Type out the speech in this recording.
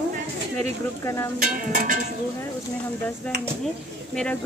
मेरे ग्रुप का नाम खुशबू है, उसमें हम 10 बहनें हैं। मेरा।